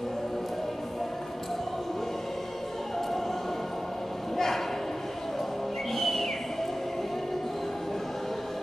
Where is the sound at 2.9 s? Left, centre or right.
Centre.